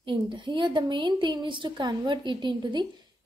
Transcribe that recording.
Int. Here the main theme is to convert it into the